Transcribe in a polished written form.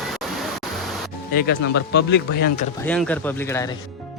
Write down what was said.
एकच number public, भयंकर भयंकर पब्लिक डायरेक्ट.